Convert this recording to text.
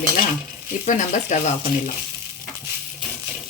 இல்லைங்களா? இப்போ நம்ம ஸ்டவ் ஆஃப் பண்ணிடலாம்.